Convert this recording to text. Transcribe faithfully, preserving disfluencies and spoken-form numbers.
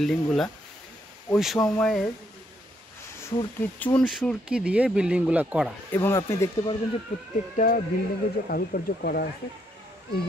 বিল্ডিংগুলা ওই সময়ের সুরকি, চুন সুরকি দিয়ে বিল্ডিংগুলা করা। এবং আপনি দেখতে পারবেন যে প্রত্যেকটা বিল্ডিংয়ে যে কারুকার্য করা আছে।